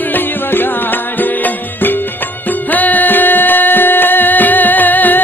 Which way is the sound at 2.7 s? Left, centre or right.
Left.